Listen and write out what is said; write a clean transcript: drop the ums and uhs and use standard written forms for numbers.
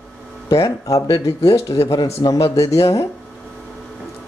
PAN update request reference number दे दिया है।